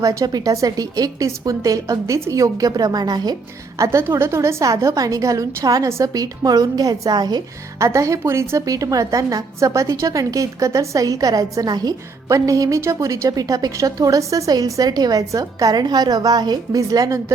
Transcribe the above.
गव्हाच्या पिठासाठी 1 टीस्पून तेल अगदीच योग्य प्रमाण आहे. आता थोडं थोडं साधं पाणी घालून छान असं पीठ मळून घ्यायचं आहे. आता हे पुरीचं पीठ मळताना चपातीच्या कणके इतकं तर सैल करायचं नाही, पण नेहमीच्या पुरीच्या पिठापेक्षा थोडंसं सैलसर ठेवायचं, कारण हा रवा आहे, भिजल्यानंतर.